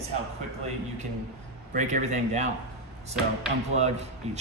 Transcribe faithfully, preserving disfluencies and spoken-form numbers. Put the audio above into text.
How quickly you can break everything down. So unplug each.